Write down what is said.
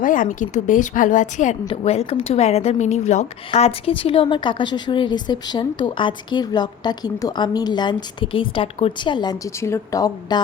আমি কিন্তু বেশ ভালো আছি and welcome to another mini vlog. আজকে ছিল আমার কাকা শ্বশুরের রিসেপশন, তো আজকের ভ্লগটা কিন্তু আমি লাঞ্চ থেকেই স্টার্ট করছি। আর লাঞ্চে ছিল টক ডাল।